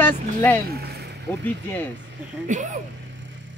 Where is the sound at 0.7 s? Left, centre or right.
Right.